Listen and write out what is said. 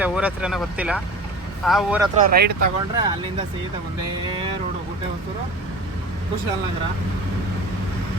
ಊರ ಹತ್ರನೋ ಗೊತ್ತಿಲ್ಲ. ಆ ಊರ ಹತ್ರ ರೈಡ್ ತಗೊಂಡ್ರೆ ಅಲ್ಲಿಂದ ಸೀದಾ ಒಂದೇ ರೋಡು, ಗುಡ್ಡೆ ಹೊಸೂರು, ಕುಶಾಲನಗರ.